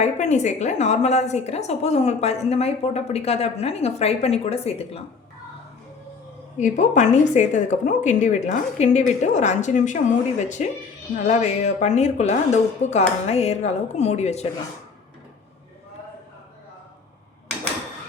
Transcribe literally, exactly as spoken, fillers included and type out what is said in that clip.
Fry பண்ணி சேர்க்கல, நார்மலாக சேர்க்குறேன். சப்போஸ் உங்களுக்கு ப இந்த மாதிரி போட்டால் பிடிக்காது அப்படின்னா நீங்கள் ஃப்ரை பண்ணி கூட சேர்த்துக்கலாம். இப்போது பன்னீர் சேர்த்ததுக்கப்புறம் கிண்டி விடலாம். கிண்டி விட்டு ஒரு அஞ்சு நிமிஷம் மூடி வச்சு நல்லா வே பன்னீருக்குள்ளே அந்த உப்பு காரம்லாம் ஏறுற அளவுக்கு மூடி வச்சிடலாம்.